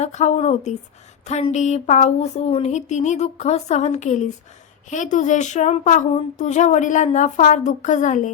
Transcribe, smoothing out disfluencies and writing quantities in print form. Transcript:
खाऊन होतीस. थंडी, पाऊस, ऊन ही तिन्ही दुःख सहन केलीस. हे तुझे श्रम पाहून तुझ्या वडिलांना फार दुःख झाले.